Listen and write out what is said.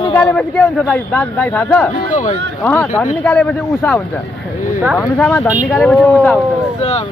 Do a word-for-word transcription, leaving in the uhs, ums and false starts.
निकालेपछि के हुन्छ दाइ? दाइ थाहा छ? अँ, धन निकालेपछि उषा हुन्छ। धनुषामा धन निकालेपछि उषा हुन्छ।